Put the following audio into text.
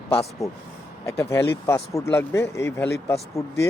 Passport, একটা valid passport লাগবে। এই ভ্যালিড পাসপোর্ট দিয়ে।